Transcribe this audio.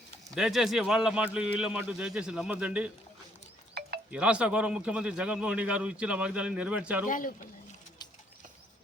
దయచేసి వాళ్ళ మాటలు వీళ్ళ మాటలు దయచేసి నమ్మద్దండి. ఈ రాష్ట్ర గౌరవ ముఖ్యమంత్రి జగన్మోహన్ రెడ్డి గారు ఇచ్చిన వాగ్దానాన్ని నెరవేర్చారు.